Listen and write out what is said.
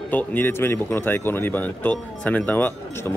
と2列目に僕の対抗の2番と3連単はちょっと。